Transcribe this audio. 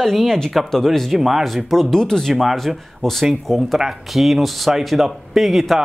A linha de captadores DiMarzio e produtos DiMarzio você encontra aqui no site da Piguitar.